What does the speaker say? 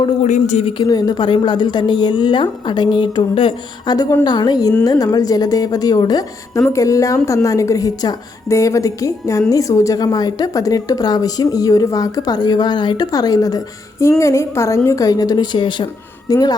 കൂടിയും ജീവിക്കുന്നു എന്ന് പറയുമ്പോൾ അതിൽ തന്നെ എല്ലാം അടങ്ങിയിട്ടുണ്ട്. അതുകൊണ്ടാണ് ഇന്ന് നമ്മൾ ജലദേവതയോട് നമുക്കെല്ലാം തന്നനുഗ്രഹിച്ച ദേവതയ്ക്ക് നന്ദി സൂചകമായിട്ട് 18 പ്രാവശ്യം ഈ ഒരു വാക്ക് പറയുവാനായിട്ട് പറയുന്നത്. ഇങ്ങനെ പറഞ്ഞു കഴിഞ്ഞതിനു ശേഷം നിങ്ങൾ